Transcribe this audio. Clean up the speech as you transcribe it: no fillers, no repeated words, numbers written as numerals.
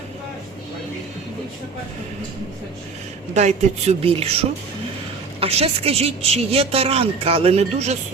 І більша пачка по 86. Дайте цю більшу. А ще скажіть, чи є таранка, але не дуже.